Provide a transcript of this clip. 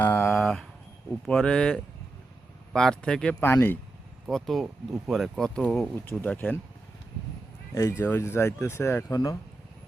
উপরে পাড় থেকে পানি কত উপরে, কত উঁচু দেখেন। এই যে ওই যাইতেছে এখনো।